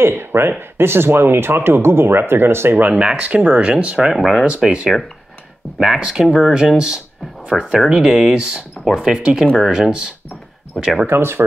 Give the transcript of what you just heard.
Right? This is why when you talk to a Google rep, they're going to say run max conversions, right? I'm running out of space here. Max conversions for 30 days or 50 conversions, whichever comes first.